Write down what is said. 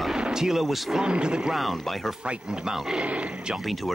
Teela was flung to the ground by her frightened mount. Jumping to her